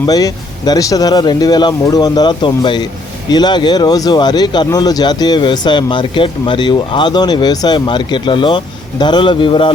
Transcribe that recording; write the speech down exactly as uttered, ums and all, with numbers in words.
తొంభై, గరిష్ట ధర రెండు వేల మూడు వందల తొంభై. ఇలాగే రోజువారీ కర్నూలు జాతీయ వ్యవసాయ మార్కెట్ మరియు ఆదోని వ్యవసాయ మార్కెట్లలో ధరల వివరాలు.